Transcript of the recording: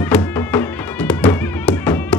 (no speech)